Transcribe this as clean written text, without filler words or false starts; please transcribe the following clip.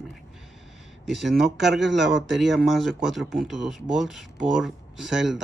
Dice, no cargues la batería más de 4.2 volts por celda.